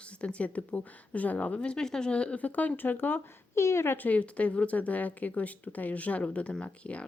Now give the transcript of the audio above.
Konsystencję typu żelowy, więc myślę, że wykończę go i raczej tutaj wrócę do jakiegoś tutaj żelu do demakijażu.